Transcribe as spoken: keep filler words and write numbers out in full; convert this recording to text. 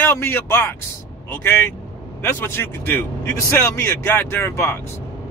Sell me a box, okay? That's what you can do. You can sell me a goddamn box.